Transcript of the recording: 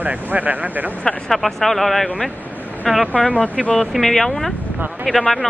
Hora de comer realmente, ¿no? Se ha pasado la hora de comer. Nosotros comemos tipo 12:30, 1 y tomarnos.